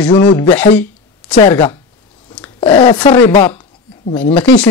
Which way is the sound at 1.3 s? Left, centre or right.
Centre.